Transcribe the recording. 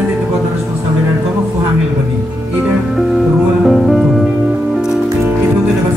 Ita-boot responsabilidade tomak fó han hela ba nia. Ida, rua, tolu. Ita hotu ita